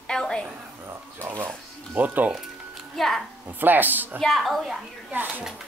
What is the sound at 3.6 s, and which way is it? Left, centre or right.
Speech, right.